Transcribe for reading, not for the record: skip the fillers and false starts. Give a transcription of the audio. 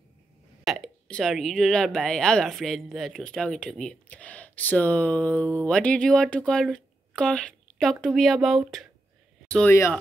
Sorry, you not my other friend that was talking to me. So, what did you want to talk to me about? So yeah,